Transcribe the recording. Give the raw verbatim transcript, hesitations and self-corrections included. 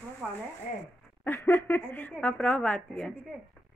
Provar, né? É. É de quê? Pra provar, tia. É de quê?